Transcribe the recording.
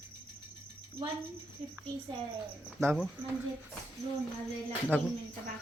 1:57. दाखव. म्हणजे 2 वाजायला दाखव. 3 मिनिटं बाकी.